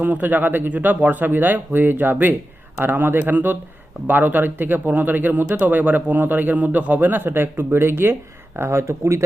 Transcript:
সমস্ত জায়গাতে কিছুটা বর্ষা বিদায় হয়ে যাবে। আর আমাদের এখানে তো 12 তারিখ থেকে 15 তারিখের মধ্যে, তবে এবারে 15 তারিখের মধ্যে হবে না, সেটা একটু বেড়ে গিয়ে হয়তো 20।